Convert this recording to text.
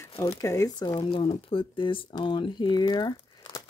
Okay, so I'm going to put this on here.